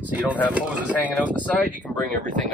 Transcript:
So you don't have hoses hanging out the side, you can bring everything